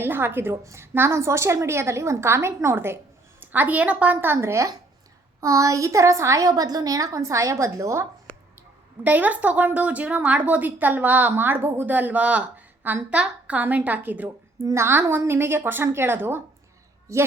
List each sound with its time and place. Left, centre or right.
0.0 s a woman's voice: right
8.3 s a sound: centre
9.0 s a woman's voice: right
14.6 s a woman's voice: right
17.1 s a woman's voice: right